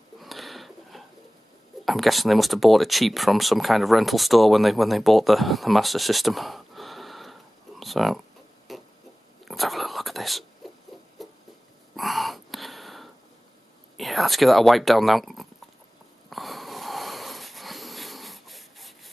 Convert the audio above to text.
I'm guessing they must have bought it cheap from some kind of rental store when they bought the Master System. So let's have a little look at this. Yeah, let's give that a wipe down now.